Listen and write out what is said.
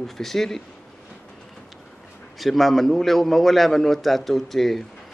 Fesili. Semamanu lea ua maua le avanoa tatou te.